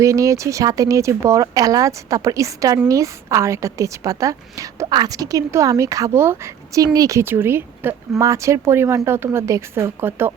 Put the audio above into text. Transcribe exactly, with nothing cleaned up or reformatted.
ধুয়ে নিয়েছি, সাথে নিয়েছি বড় এলাচ, তারপর স্টারনিস আর একটা তেজপাতা। তো আজকে কিন্তু আমি খাবো চিংড়ি খিচুড়ি। তো মাছের পরিমাণটাও তোমরা দেখছো কত।